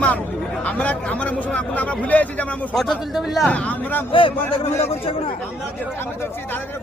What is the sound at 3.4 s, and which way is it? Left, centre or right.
Speech, centre.